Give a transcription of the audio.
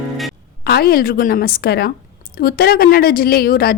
Hi, ಎಲ್ರಿಗೂ ನಮಸ್ಕಾರ. ಉತ್ತರ ಕನ್ನಡ ಜಿಲ್ಲೆಯು.